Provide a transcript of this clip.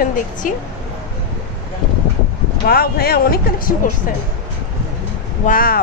দেখছি। ওয়াও ভাইয়া, অনেক কালেকশন করছেন। ওয়াও।